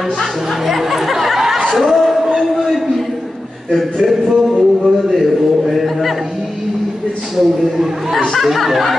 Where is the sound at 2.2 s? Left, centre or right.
Centre.